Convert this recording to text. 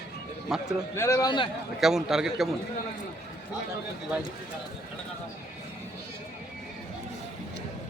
মাত্র? কেমন টার্গেট কেমন?